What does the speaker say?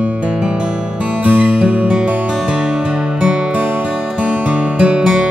(no speech)